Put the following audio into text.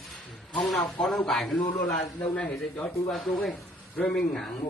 Không nào con không cái luôn luôn là đâu này hết để cho chú vào chung ấy, rồi mình ngáng một.